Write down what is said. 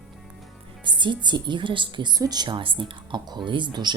Всі ці іграшки сучасні, а колись дуже.